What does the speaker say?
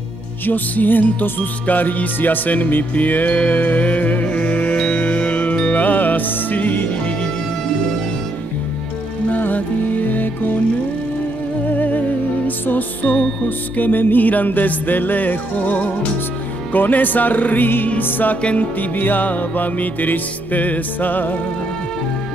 Yo siento sus caricias en mi piel, así. Nadie con esos ojos que me miran desde lejos, con esa risa que entibiaba mi tristeza.